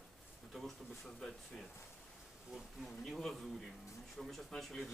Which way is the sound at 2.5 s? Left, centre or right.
Centre.